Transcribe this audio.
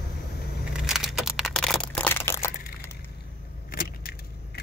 (no speech)